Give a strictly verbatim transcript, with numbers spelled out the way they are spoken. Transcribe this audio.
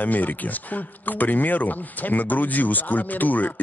Америки. К примеру, на груди у скульптуры.